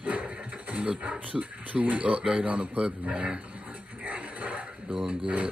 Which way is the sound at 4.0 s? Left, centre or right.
Right.